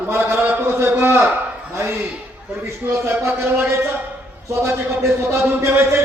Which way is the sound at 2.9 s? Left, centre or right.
Right.